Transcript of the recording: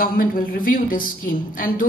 Government will review this scheme. And